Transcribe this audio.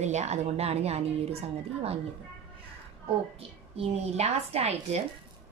അതുകൊണ്ടാണ് ഞാൻ ഈ ഒരു സംഗതി വാങ്ങിയത്. ഓക്കെ, ഇനി ലാസ്റ്റായിട്ട്.